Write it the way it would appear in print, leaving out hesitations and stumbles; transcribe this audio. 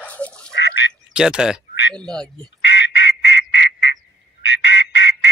کیا تھئے؟